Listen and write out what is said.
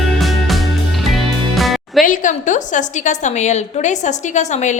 Welcome to Sastika சமையல். Today Shashtika சமையல்.